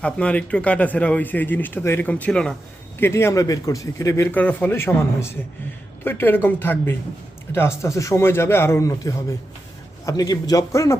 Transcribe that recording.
আপনার একটু কাটা ছেঁড়া হয়েছে, এই জিনিসটা তো এরকম ছিল না, কেটেই আমরা বের করছি, কেটে বের করার ফলে সমান হয়েছে। তো একটু এরকম থাকবেই, এটা আস্তে আস্তে সময় যাবে, আরও উন্নতি হবে। আপনি কি জব করেন না?